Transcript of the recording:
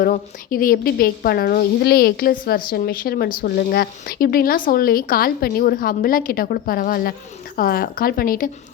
வரும், இது எப்படி பேக் பண்ணணும், இதில் eggless version measurement சொல்லுங்கள், இப்படின்லாம் சொல்லி கால் பண்ணி ஒரு ஹம்பிளாக கேட்டால் கூட பரவாயில்ல. கால் பண்ணிவிட்டு.